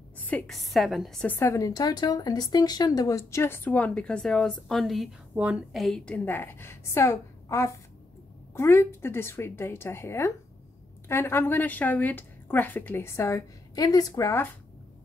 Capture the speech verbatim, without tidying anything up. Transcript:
six, seven. So seven in total. And distinction, there was just one because there was only one eight in there. So I've grouped the discrete data here and I'm going to show it graphically. So in this graph,